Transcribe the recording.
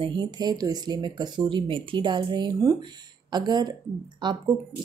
नहीं थे तो इसलिए मैं कसूरी मेथी डाल रही हूँ। अगर आपको